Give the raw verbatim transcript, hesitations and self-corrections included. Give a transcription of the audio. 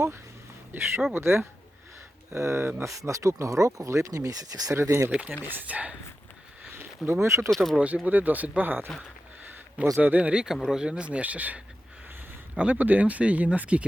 І що буде е, нас- наступного року в липні місяці, в середині липня місяця. Думаю, що тут амброзії буде досить багато, бо за один рік амброзію не знищиш. Але подивимося її, наскільки.